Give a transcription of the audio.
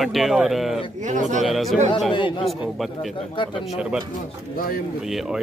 आटे और दूध वगैरह से बनता है, इसको बत कहते हैं, मतलब शरबत। तो ये ऑयल।